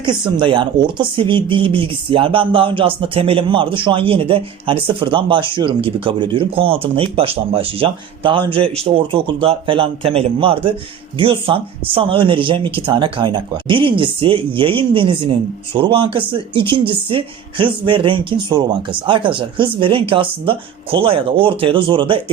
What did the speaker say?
Kısımda yani orta seviye dil bilgisi, yani ben daha önce aslında temelim vardı. Şu an yeni de hani sıfırdan başlıyorum gibi kabul ediyorum. Konu anlatımına ilk baştan başlayacağım. Daha önce işte ortaokulda falan temelim vardı diyorsan sana önereceğim iki tane kaynak var. Birincisi Yayın Denizi'nin soru Bankası, ikincisi Hız ve Renk'in soru Bankası. Arkadaşlar, Hız ve Renk aslında kolaya da ortaya da zora da.